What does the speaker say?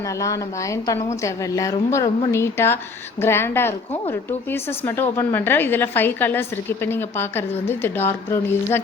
பண்ணலாம், நம்ம அயன் பண்ணவும் தேவையில்லை. ரொம்ப ரொம்ப நீட்டாக கிராண்டாக இருக்கும். ஒரு 2 பீசஸ் மட்டும் ஓப்பன் பண்ணுறேன். இதில் 5 கலர்ஸ் இருக்குது. இப்போ நீங்கள் பார்க்குறது வந்து இது டார்க் ப்ரௌன். இதுதான்.